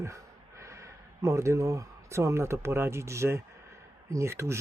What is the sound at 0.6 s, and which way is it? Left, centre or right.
Speech, right.